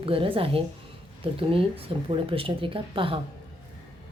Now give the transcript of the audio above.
गरज आहे, तर तुम्ही संपूर्ण प्रश्नपत्रिका पहा.